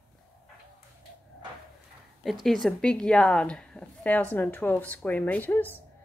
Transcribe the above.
It is a big yard, 1,012 square metres.